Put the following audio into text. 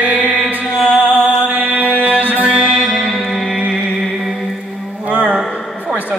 Satan is real. Before we start.